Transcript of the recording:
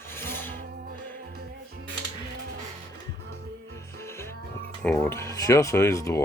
Вот. Сейчас АС-2.